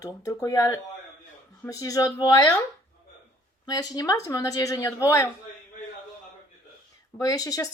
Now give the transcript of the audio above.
Tylko ja. Myślisz, że odwołają? No ja się nie martwię, mam nadzieję, że nie odwołają. Boję się siostry.